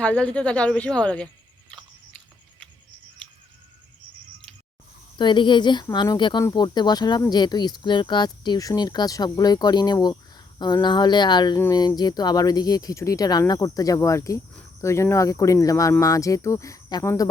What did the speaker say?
ঝাল ঝাল দিতে তাহলে আরও বেশি ভালো লাগে। তো এদিকে এই যে মানুকে এখন পড়তে বসালাম, যেহেতু স্কুলের কাজ টিউশনির কাজ সবগুলোই করিয়ে নেব, না হলে আর যেহেতু আবার ওইদিকে খিচুড়িটা রান্না করতে যাব আর কি, তো ওই জন্য আগে করে নিলাম। আর মা যেহেতু এখন তো।